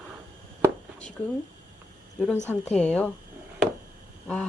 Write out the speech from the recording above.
지금 이런 상태예요.